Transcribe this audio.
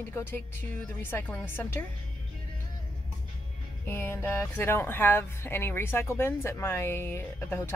To go take to the recycling center, and because I don't have any recycle bins at the hotel.